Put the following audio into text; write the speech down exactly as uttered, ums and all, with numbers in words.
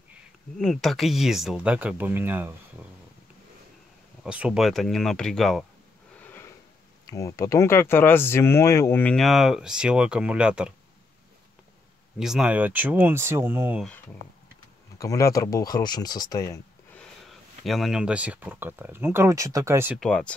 Ну, так и ездил, да, как бы меня особо это не напрягало. Вот. Потом как-то раз зимой у меня сел аккумулятор. Не знаю, от чего он сел, но аккумулятор был в хорошем состоянии. Я на нем до сих пор катаюсь. Ну, короче, такая ситуация.